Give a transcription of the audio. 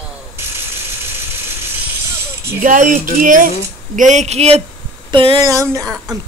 गाड़ी की है।